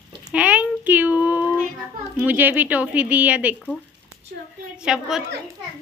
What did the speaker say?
Thank you. मुझे भी toffee दी है, देखो सबको।